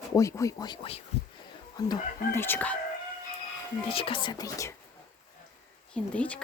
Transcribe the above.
Ой, ой, ой, ой. Ондо, індичка. Індичка сидить. Індичка.